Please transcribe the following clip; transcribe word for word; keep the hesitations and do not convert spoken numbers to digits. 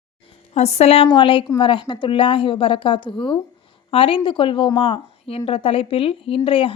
அஸ்ஸலாமு அலைக்கும் வரஹ்மத்துல்லாஹி வபரகாத்துஹு. அறிந்து கொள்வோமா என்ற தலைப்பில் இன்றைய.